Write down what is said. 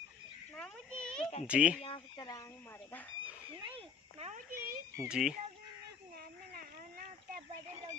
मामू जी। जी। यहाँ से चलानी मारेगा। नहीं मामू जी। जी। लोगों ने इस नहर में नहाना होता है, बड़े लोग।